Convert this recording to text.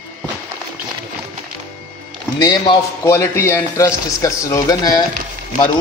Name of quality and trust इसका slogan है।